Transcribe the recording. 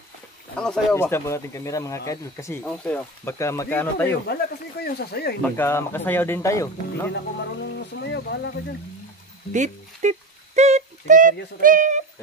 Ano sa'yo ba? Lista po natin kamera mga kaidol kasi Ano sa'yo? Baka makaano tayo. Bahala kasi ikaw yung sasayaw. Baka makasayaw din tayo, no? Hindi na ako marunong sumayaw. Bahala ka dyan. Tit, tit, tit. Sige, seryoso tayo.